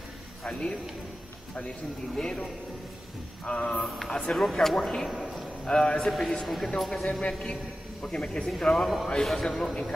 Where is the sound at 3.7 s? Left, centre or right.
Centre.